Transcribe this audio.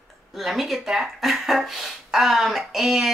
Let me get that. And